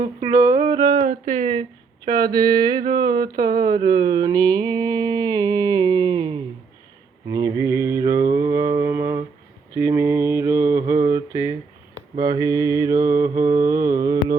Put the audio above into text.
শুক্ল রাতে চাঁদের তরণী, নিবিড় আমার তিমির হতে বাহির হলো।